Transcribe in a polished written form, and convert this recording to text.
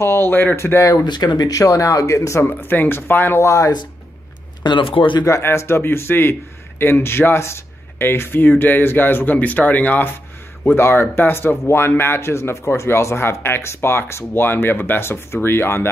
Call later today. We're just going to be chilling out, getting some things finalized. And then, of course, we've got SWC in just a few days, guys. We're going to be starting off with our best of one matches. And, of course, we also have Xbox One. We have a best of three on that.